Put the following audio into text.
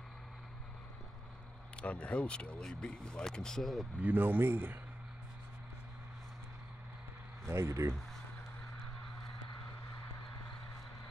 I'm your host, LAB. Like and sub. You know me. Now you do.